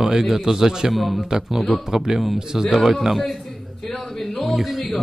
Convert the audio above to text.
эго, то зачем так много проблем им создавать нам? У них